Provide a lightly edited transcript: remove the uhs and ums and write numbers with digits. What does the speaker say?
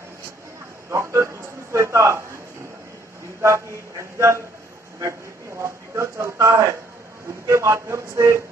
Doctor Jisshu Shweta, जिनका की angel maternity hospital चलता है, उनके माध्यम से।